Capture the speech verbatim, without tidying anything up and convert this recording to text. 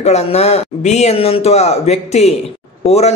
ಗಳನ್ನ ಬಿ ಎನ್ನುವಂತ ವ್ಯಕ್ತಿ ಓರಲ್.